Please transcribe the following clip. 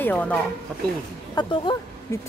연어. 핫도그. 핫도그?